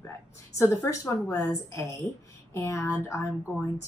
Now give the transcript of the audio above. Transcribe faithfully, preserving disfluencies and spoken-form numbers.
So the first one was A, and I'm going